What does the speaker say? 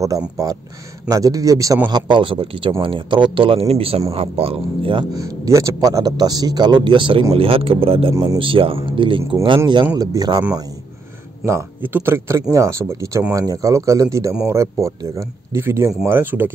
Roda 4. Nah, jadi dia bisa menghafal Sobat Kicau Mania. Trotolan ini bisa menghafal ya. Dia cepat adaptasi kalau dia sering melihat keberadaan manusia di lingkungan yang lebih ramai. Nah, itu trik-triknya Sobat Kicau Mania. Kalau kalian tidak mau repot ya kan. Di video yang kemarin sudah